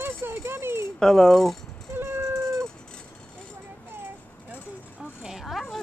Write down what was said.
Gummy. Hello. Hello. There's one right there. Okay, that was.